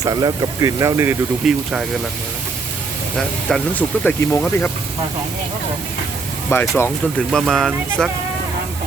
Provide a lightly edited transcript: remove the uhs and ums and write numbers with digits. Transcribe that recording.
สันแล้วกับกลิ่นแล้วนี่ดูดูพี่ผู้ชายกำลังมานะจันทร์ถึงศุกร์ตั้งแต่กี่โมงครับพี่ครับ บ่าย 2 โมงครับผม บ่าย 2จนถึงประมาณสัก ประมาณ